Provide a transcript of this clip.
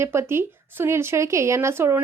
पती सुनील शेळके यांना सोडवण्यात.